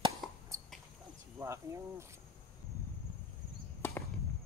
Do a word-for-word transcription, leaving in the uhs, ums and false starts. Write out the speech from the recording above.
Putain, tu vois rien.